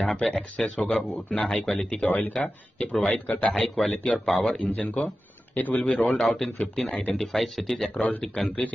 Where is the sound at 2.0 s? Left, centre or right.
Left.